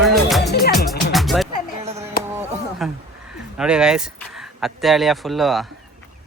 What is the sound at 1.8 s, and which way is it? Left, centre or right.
Chop, centre.